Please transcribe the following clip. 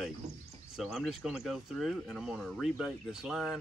So I'm just gonna go through and I'm gonna rebait this line.